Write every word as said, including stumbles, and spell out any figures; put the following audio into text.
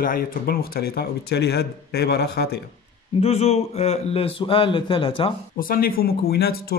الزراعية التربة المختلطة، وبالتالي هذه العبارة خاطئة. ندوزو لسؤال ثلاثة. أصنف مكونات التربة.